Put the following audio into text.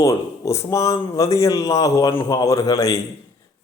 உஸ்மான் ரலியல்லாஹு அன்ஹு அவர்களை.